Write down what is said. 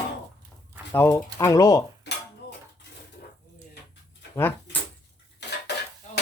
เตาอั้งโล่ นะ